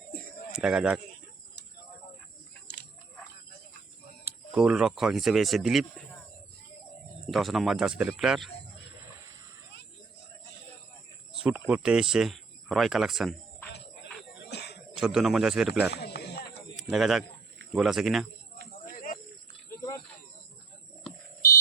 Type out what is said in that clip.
দেখা যাক, গোল রক্ষক হিসেবে এসে দিলীপ, 10 নম্বর জার্সিদের প্লেয়ার। শ্যুট করতে এসে রয় কালেকশন, 14 নম্বর জার্সিদের প্লেয়ার। দেখা যাক গোল আছে কিনা।